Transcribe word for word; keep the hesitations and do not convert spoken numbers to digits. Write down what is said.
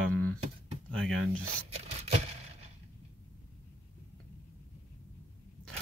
Um, again, just.